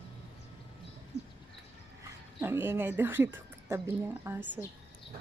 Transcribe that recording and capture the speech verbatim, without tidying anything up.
Ang ingay daw nito katabi niyang aso.